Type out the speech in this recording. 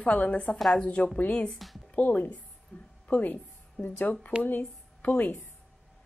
Falando essa frase do Joe Police, Police, Police, do Joe Police, Police.